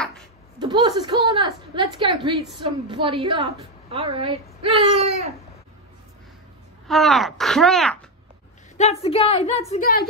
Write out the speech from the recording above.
The boss is calling us. Let's go beat somebody up. All right. Ah, crap! That's the guy! That's the guy!